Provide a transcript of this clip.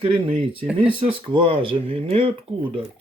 Криниці, ні со скважины, ні откуда.